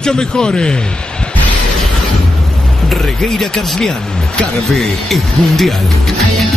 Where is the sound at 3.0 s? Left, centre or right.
Centre; by 4.5 s left.